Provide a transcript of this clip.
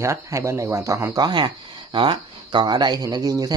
Hết, hai bên này hoàn toàn không có ha. Đó, còn ở đây thì nó ghi như thế.